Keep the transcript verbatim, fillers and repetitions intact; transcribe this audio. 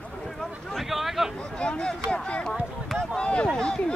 Yeah, you can.